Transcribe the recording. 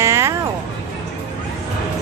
ว